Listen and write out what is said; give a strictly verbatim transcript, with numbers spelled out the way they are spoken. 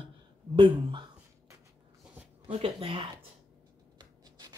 Boom. Look at that.